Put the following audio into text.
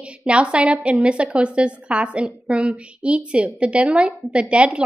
Now sign up in Miss Acosta's class in room E2. The deadline.